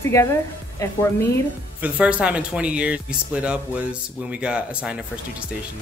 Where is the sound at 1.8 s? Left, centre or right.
Centre.